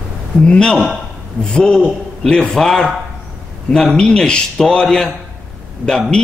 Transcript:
Não vou levar na minha história da minha.